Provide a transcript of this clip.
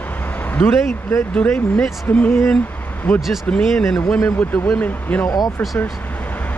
Do they mix the men with just the men and the women with the women, you know, officers?